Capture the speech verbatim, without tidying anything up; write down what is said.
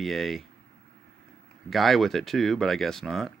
A guy with it too, but I guess not.